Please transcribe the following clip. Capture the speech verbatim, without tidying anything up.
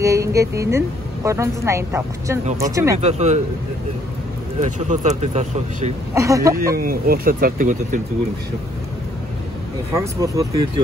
Тэгээ ингээд энэ нь гурван зуун наян тав гучин дөчин мянга. Залуу чулуу зардаг залуу биш. Ийм уурлаа зардаг бол тэр зүгээр юм биш үү? Хагас болвол тэгэл.